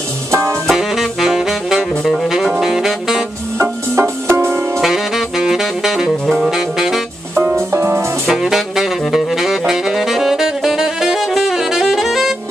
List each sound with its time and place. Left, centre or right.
0.3 s music: right
0.7 s saxophone: centre
3.9 s music: right
4.8 s saxophone: centre
7.5 s music: right
8.3 s saxophone: centre